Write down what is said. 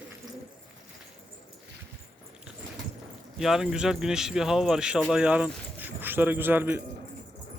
Yarın güzel güneşli bir hava var. İnşallah yarın şu kuşlara güzel bir